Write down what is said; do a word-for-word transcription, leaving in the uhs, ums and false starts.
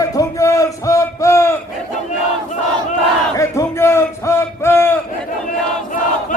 대통령 석방! 대통령 석방! 대통령 석방!